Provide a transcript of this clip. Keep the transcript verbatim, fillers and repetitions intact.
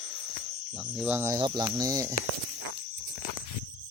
หลังนี้ว่าไงครับหลังนี้